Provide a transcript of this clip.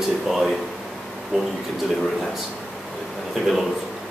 By what you can deliver in-house. And I think a lot of